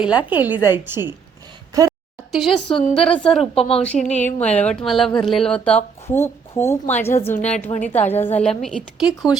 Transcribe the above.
केली जायची. खरं अतिशय सुंदर असा रूपा मावशीने मळवट मला भरलेला होता. खूप खूप माझ्या जुन्या आठवणी ताज्या झाल्या. मी इतकी खुश.